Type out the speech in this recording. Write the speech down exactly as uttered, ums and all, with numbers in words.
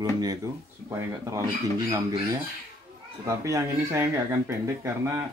Sebelumnya itu supaya nggak terlalu tinggi ngambilnya. Tetapi yang ini saya nggak akan pendek karena.